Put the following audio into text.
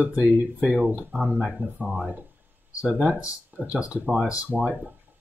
The field unmagnified. So that's adjusted by a swipe.